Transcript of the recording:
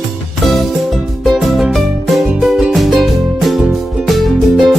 (no speech)